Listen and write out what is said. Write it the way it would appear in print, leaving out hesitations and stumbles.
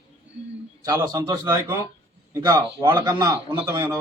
చాలా సంతోషదాయకం. ఇంకా వాళ్ళకన్నా ఉన్నతమైన.